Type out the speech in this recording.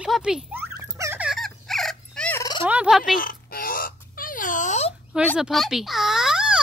Puppy. Come on, puppy. Hello. Where's the puppy?